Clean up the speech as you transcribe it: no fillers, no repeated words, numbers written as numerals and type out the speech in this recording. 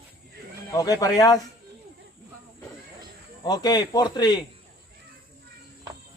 Okay, parehas. Okay, 4-3.